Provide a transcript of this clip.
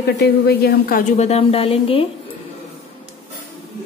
कटे हुए ये हम काजू बादाम डालेंगे।